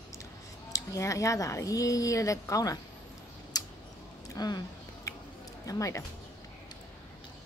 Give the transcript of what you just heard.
အရန်အရသာလေရေးရေးလည်းကောင်းတာ။อืมညမိုက်တာ။